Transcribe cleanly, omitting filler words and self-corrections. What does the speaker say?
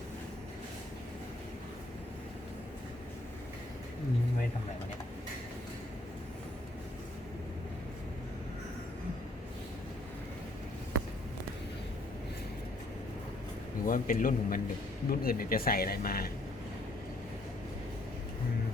ไม่ทำอะไรวะเนี่ย หรือว่ามันเป็นรุ่นของมันเดี๋ยวรุ่นอื่นเดี๋ยวจะใส่อะไรมา